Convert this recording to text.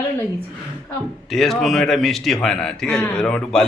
ভালো লেগেছে, খাও। টেস্ট মনে হয় এটা মিষ্টি হয় না, ঠিক আছে? হ্যাঁ। ওইরকম একটু বালি।